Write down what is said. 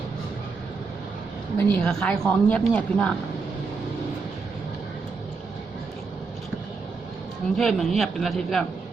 วันนี้ก็ขายของเงียบๆ พี่น้อง กรุงเทพฯ มันเงียบเป็นอาทิตย์แล้ว